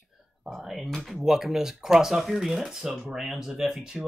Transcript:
And you're welcome to cross off your units, so grams of Fe2O